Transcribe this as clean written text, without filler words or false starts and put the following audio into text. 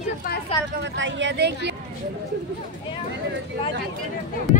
5 साल का बताइए, देखिए।